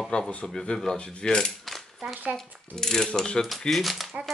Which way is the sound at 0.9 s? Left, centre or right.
Left.